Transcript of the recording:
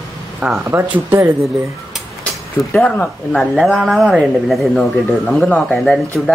അപ്പോൾ ചുട്ട് തരുന്നില്ലേ? ചുട്ട് തരണം, നല്ലതാണെന്ന് അറിയണ്ടേ. പിന്നെ തിന്ന് നോക്കിയിട്ട് നമുക്ക് നോക്കാം. എന്തായാലും ചുടാ.